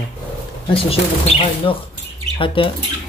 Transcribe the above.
هسه أشوف لكم هاي النخ حتى.